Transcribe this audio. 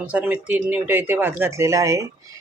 मी 3 निवटे इथे भात घातलेला आहे.